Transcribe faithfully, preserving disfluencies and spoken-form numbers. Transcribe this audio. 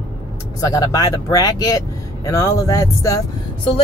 So I gotta buy the bracket and all of that stuff. So